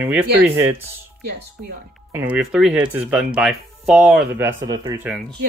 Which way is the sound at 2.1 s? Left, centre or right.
Centre.